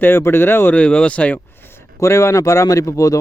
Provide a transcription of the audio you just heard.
தேவைப்படுகிற ஒரு விவசாயம். குறைவான பராமரிப்பு போதும்.